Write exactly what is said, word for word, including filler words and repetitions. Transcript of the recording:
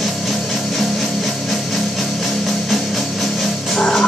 (no speech)